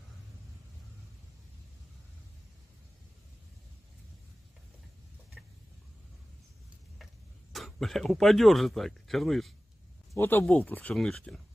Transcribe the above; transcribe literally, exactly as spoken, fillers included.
Бля, упадешь же так, Черныш. Вот оболтус Чернышкин.